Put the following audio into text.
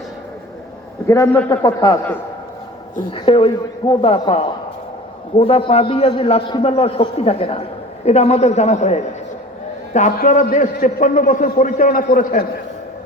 গ্রাম্য একটা কথা আছে যে ওই গোদা পা দিয়ে যে লাথি মারলে শক্তি থাকে না, এটা আমাদের জানা হয়ে গেছে। তা আপনারা দেশ 53 বছর পরিচালনা করেছেন।